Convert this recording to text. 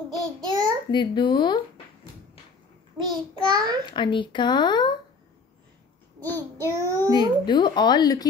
Didu, Didu, Mika, Anika, Didu, Didu, all looking.